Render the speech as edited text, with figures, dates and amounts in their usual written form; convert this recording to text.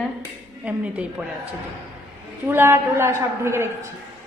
এমনিতেই পড়ে আছে, চুলা টুলা সব ঢেকে রেখেছি।